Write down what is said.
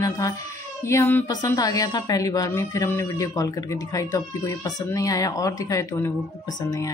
था। ये हमें पसंद आ गया था पहली बार में। फिर हमने वीडियो कॉल करके दिखाई तो अप्पी को ये पसंद नहीं आया, और दिखाई तो उन्हें वो भी पसंद नहीं आया।